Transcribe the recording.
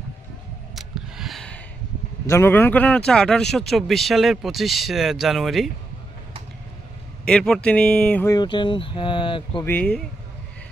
জন্মগ্রহণ করেন হচ্ছে 1824 সালের 25 জানুয়ারি। এরপর তিনি হয়ে ওঠেন কবি।